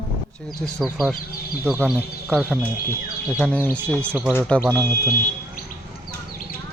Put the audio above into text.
এসে গেছি সোফার দোকানে, কারখানায় আর কি। এখানে এসে এই সোফার ওটা বানানোর জন্য।